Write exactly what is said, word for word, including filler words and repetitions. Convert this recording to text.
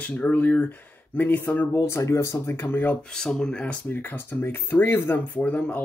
Earlier, mini Thunderbolts, I do have something coming up. Someone asked me to custom make three of them for them. I'll